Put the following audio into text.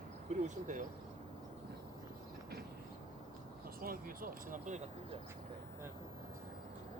그리 오시면 돼요. 송환귀에서 지난번에 갔던데. 네.